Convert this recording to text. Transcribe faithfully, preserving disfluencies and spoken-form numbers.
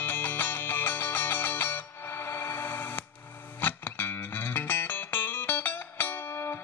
(no speech)